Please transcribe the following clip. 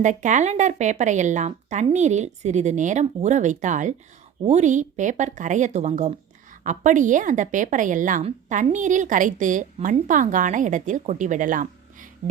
அந்த கேலண்டர் பேப்பரையெல்லாம் தண்ணீரில் சிறிது நேரம் ஊற வைத்தால் ஊறி பேப்பர் கரைய துவங்கும். அப்படியே அந்த பேப்பரையெல்லாம் தண்ணீரில் கரைத்து மண்பாங்கான இடத்தில் கொட்டிவிடலாம்.